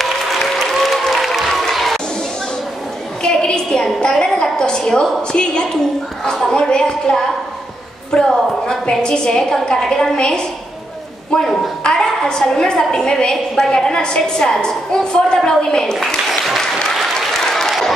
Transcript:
Què, Cristian, t'agrada l'actuació? Sí, i a tu? Està molt bé, és clar. Però no et pensis, que encara queden més. Bueno, ara els alumnes de primer B ballaran els 7 salts. Un fort aplaudiment.